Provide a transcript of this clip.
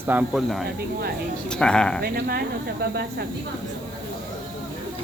Sample na eh. Sabi ko nga eh. May naman sa babasag.